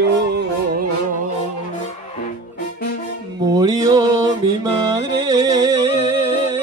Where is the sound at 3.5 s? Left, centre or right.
Centre.